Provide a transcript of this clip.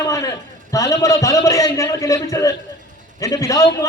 തലമുറ തലമുറയായി ഞങ്ങൾക്ക് ലഭിച്ചത്. എന്റെ പിതാവും.